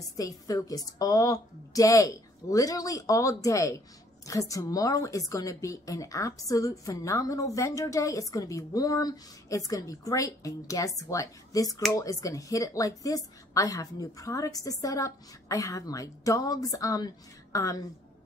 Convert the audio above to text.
Stay focused all day, literally all day, because tomorrow is going to be an absolute phenomenal vendor day. It's going to be warm. It's going to be great. And guess what? This girl is going to hit it like this. I have new products to set up. I have my dogs.